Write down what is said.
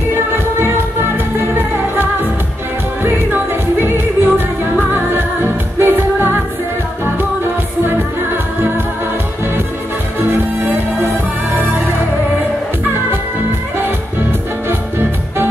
Me tomé un par de cervezas, me volví, no recibí ni una llamada. Mi celular se apagó, no suena nada. ¡Qué cobarde!